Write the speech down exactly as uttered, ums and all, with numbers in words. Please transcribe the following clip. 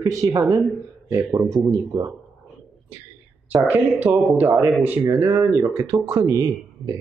표시하는 네, 그런 부분이 있고요. 자, 캐릭터 보드 아래 보시면은 이렇게 토큰이 네,